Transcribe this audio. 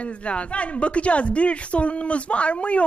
Lazım. Efendim bakacağız, bir sorunumuz var mı yok.